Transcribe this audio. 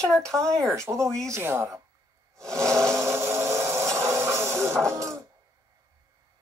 Our tires. We'll go easy on them.